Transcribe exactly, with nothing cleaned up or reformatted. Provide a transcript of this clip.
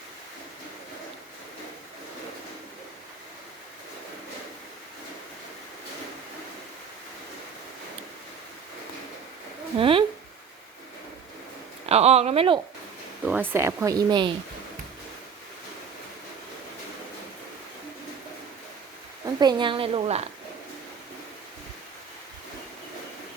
หืม เอาออกแล้วไหมลูก ตัวแสบของอีแม่ มันเป็นยังเลยลูกล่ะ